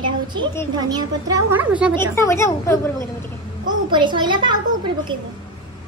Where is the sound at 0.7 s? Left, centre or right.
Centre.